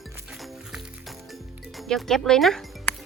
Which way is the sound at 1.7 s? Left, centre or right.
Centre.